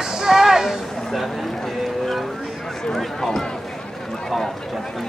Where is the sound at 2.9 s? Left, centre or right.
Centre.